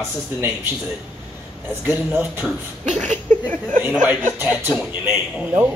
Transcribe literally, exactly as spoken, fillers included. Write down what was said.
My sister's name. She said, that's good enough proof. Ain't nobody just tattooing your name on you. Nope.